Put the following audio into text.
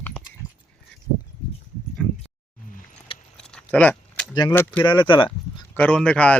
चला जंगलात फिरायला चला, करवंद खायला.